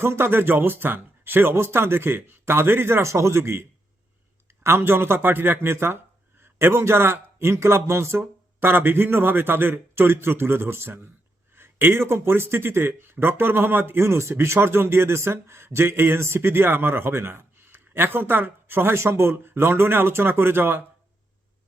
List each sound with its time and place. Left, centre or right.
0.0 s speech: right